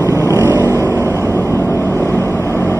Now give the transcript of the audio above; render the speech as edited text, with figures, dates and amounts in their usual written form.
(no speech)